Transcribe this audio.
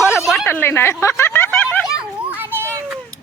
ઓલો બોટલ લઈને આવ્યો. હું અને.